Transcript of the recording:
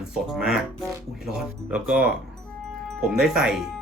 สดมาก อุ้ยร้อน แล้วก็ ผมได้ใส่